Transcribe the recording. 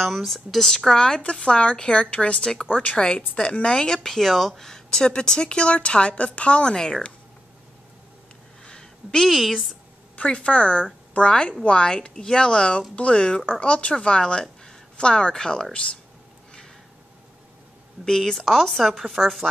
Describe the flower characteristic or traits that may appeal to a particular type of pollinator. Bees prefer bright white, yellow, blue, or ultraviolet flower colors. Bees also prefer